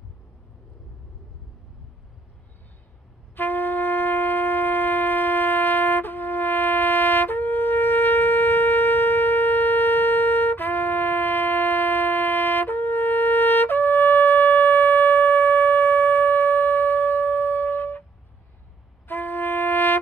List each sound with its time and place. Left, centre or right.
3.3 s shofar: left
19.0 s music: left